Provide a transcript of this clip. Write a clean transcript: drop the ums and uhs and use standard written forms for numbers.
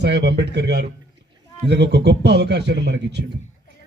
సాహెబ్ అంబేద్కర్ గారు నిజంగా ఒక గొప్ప అవకాశాన్ని మనకి ఇచ్చిండు.